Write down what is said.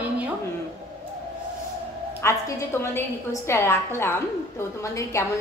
নিও। আজকে যে তোমাদের রিকোয়েস্টটা রাখলাম, তো তোমাদের কেমন